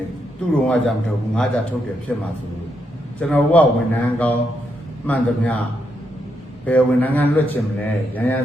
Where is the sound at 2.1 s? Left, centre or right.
Centre.